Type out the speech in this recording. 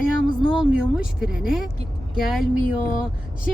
Ayağımız ne olmuyormuş? Frene gelmiyor.